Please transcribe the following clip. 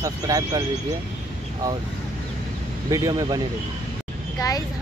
Subscribe कर दीजिए और वीडियो में बने रहिए। गाइस।